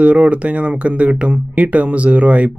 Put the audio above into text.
0 എടുത്തു കഴിഞ്ഞാൽ നമുക്ക് എന്ത് കിട്ടും? ഈ ടേം 0 ആയി.